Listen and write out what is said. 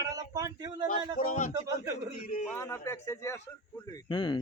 पान ठेवलं नाही ना का उलटं पालथं करून. पानापेक्षा जे असेल फुले.